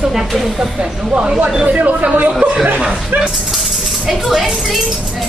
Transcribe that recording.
Il caffè, lo vuoi? Lo vuoi? Te lo offriamo io. E tu entri?